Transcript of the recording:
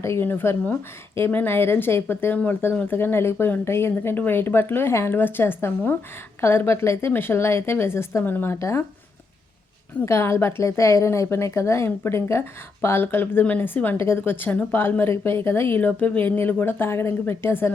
Uniform ఏమైనా iron చేయకపోతే ముడతలు ముడతగా నలిగిపోయి ఉంటాయి. ఎందుకంటే వైట్ బట్టలు హ్యాండ్ వాష్ చేస్తాము, కలర్ బట్టలు అయితే మిషన్లో అయితే వేసేస్తామన్నమాట. ఇంకా వాళ్ళ బట్టలు అయితే ఐరన్ అయిపోయినాయి కదా. ఇప్పుడు ఇంకా పాలు కలుపుదామనేసి వంటగదికి వచ్చాను. పాలు మరిగిపోయాయి కదా, ఈలోపే వేడి నీళ్ళు కూడా తాగడానికి పెట్టేశాను.